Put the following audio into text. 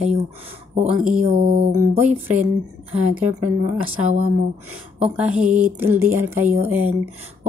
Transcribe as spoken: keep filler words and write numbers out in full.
Kayo o ang iyong boyfriend, uh, girlfriend or asawa mo, o kahit L D R kayo and